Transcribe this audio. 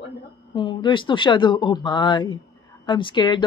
Oh, there's two shadow. Oh my. I'm scared.